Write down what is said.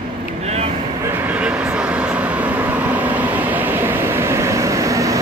We now putting it into service.